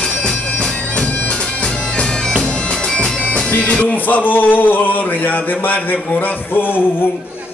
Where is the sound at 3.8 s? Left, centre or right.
Left.